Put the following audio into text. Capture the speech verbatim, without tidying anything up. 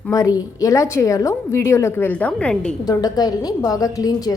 మరి ఎలా చేయాలో వీడియోలోకి వెళ్దాం రండి. దొండకాయల్ని బాగా క్లీన్.